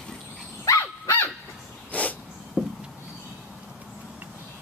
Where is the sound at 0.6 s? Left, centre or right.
Left.